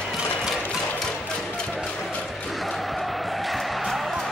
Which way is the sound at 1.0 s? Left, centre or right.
Centre.